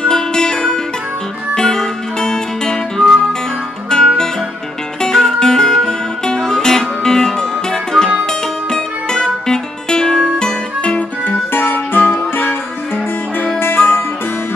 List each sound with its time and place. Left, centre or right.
0.0 s music: centre
10.8 s guitar: left
11.5 s music: left
13.6 s music: left